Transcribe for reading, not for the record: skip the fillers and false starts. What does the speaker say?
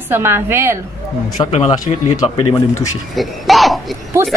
Ansanm avè l. Chak lè m al achte, li ret la ap pede mande m touche. Pou.